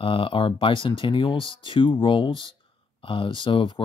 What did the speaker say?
Our bicentennials, 2 rolls. So of course.